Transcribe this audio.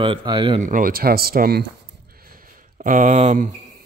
But I didn't really test them.